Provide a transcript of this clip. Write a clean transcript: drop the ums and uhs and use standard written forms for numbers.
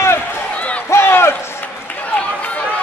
Punch!